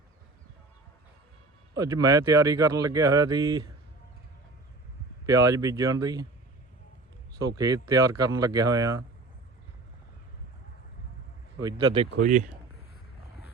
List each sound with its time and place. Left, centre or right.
1.7 s speech: centre
5.2 s speech: centre
7.4 s speech: centre
11.6 s speech: centre
12.1 s speech: right